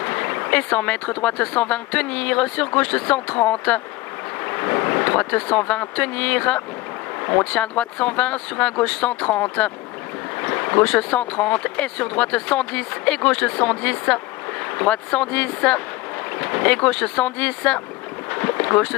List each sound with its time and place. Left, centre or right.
0.0 s speech: left
7.2 s a sound: left
7.5 s speech: centre
18.3 s boat: left